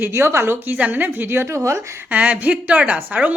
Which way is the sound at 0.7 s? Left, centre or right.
Right.